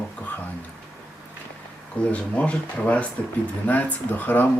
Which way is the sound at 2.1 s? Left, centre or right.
Centre.